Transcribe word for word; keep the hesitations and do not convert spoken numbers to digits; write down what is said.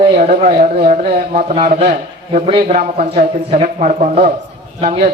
ಎರಡು ಎರಡು ಎರಡನೇ ಮಾತನಾಡದೆ ಹೆಬ್ಬಳ್ಳಿ ಗ್ರಾಮ ಪಂಚಾಯತಿನ ಸೆಲೆಕ್ಟ್ ಮಾಡಿಕೊಂಡು ನಮಗೆ.